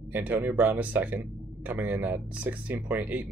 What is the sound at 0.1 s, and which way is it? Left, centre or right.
Speech, right.